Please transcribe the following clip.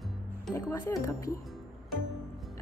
Dès qu'on va faire, tant pis.